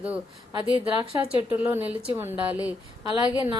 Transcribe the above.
అది ద్రాక్ష చెట్టులో నిలిచి ఉండాలి. అలాగే.